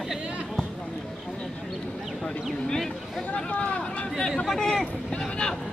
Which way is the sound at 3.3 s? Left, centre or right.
Left.